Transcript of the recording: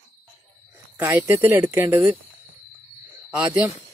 കയറ്റത്തിൽ എടുക്കേണ്ടത് ആദ്യം.